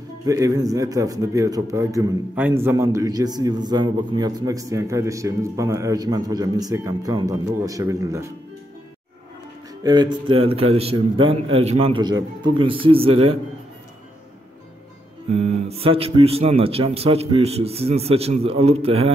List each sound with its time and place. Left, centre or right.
0.2 s a man's voice: centre
9.8 s speech: centre
15.3 s speech: right